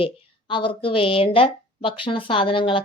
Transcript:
അവർക്ക് വേണ്ട ഭക്ഷണ സാധനങ്ങളൊക്കെ.